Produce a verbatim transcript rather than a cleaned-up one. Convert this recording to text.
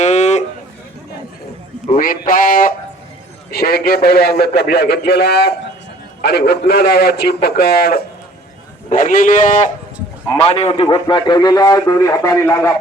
वेता शेळके पैलवान कब्जा घेतलेला आणि घुटना नावाची पकड धरलेली आहे. मानेवरती घुटना ठेवलेला आहे. दोन्ही हाताने लांगा.